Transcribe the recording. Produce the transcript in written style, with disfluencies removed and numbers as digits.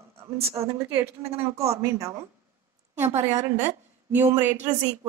Means നിങ്ങൾ കേട്ടിട്ടുണ്ടെങ്കിൽ നിങ്ങൾക്ക് ഓർമ്മയുണ്ടാവും, ഞാൻ പറയാറുണ്ട്, numerator is equal.